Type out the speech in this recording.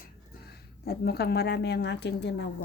At mukhang marami ang aking ginawa.